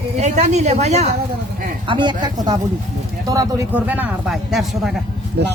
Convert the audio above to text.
এইটা নিলে ভাইয়া আমি একটা কথা বলি, দরাদরি করবে না আর ভাই, 150 টাকা।